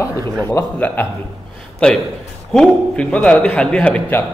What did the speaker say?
ده شغل المضخ، لا اهمله. طيب هو في المسألة دي حليها بال chart.